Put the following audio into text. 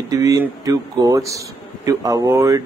Between two coaches to avoid.